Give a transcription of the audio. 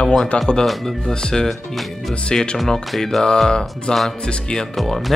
Ja volim tako da sečem nokte i da zanoktice skidam, to volim.